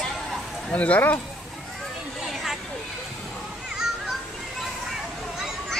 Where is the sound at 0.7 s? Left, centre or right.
Left.